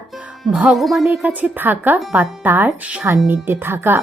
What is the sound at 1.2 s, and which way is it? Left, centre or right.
Speech, right.